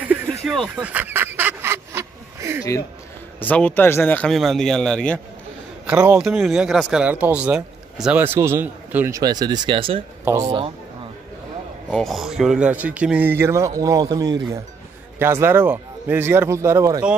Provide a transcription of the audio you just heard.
Yo'q. Zavodda ожидание qilmayman deganlarga 46 ming yurgan, kraskalari toza. Заводской o'zini 4-pozitsiya diskasi toza. Oh, ko'ringlarchi, 2020 16 ming yurgan. Gazlari bor, mejgar pultlari bor ekan.